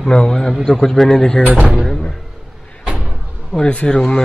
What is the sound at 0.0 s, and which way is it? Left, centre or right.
A man's voice, centre.